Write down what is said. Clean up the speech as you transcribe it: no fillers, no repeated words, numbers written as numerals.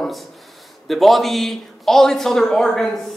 The body, all its other organs.